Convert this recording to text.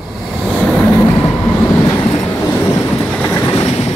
(no speech)